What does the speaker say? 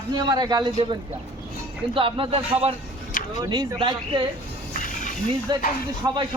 আপনি আমার গালি দেবেন কেন? কিন্তু আপনাদের সবার নিজ দায়িত্বে যদি সবাই।